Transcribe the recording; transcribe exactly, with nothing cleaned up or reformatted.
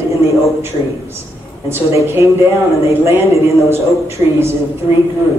In the oak trees. And so they came down and they landed in those oak trees in three groups.